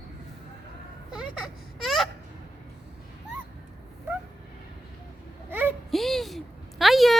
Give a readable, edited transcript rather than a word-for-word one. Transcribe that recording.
Hayır.